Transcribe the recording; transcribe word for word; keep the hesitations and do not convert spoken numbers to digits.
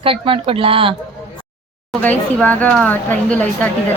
Cut ಮಾಡ್ಕೊಡ್ಲಾ? Guys, ಇವಾಗ ಟ್ರೈನ್ದು light ಹಾಕಿದ್ದಾರೆ.